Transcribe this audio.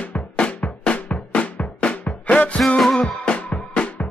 Hör zu.